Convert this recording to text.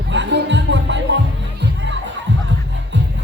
งานบุญงานบวชไปหมด